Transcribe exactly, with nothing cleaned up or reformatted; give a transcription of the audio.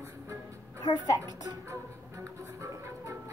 Perfect.